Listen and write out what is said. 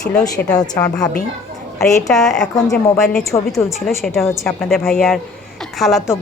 ছিল সেটা হচ্ছে আমার ভাবি। আর এটা এখন যে মোবাইলে ছবি তুলছিল সেটা হচ্ছে আপনাদের ভাইয়ার খালাতো।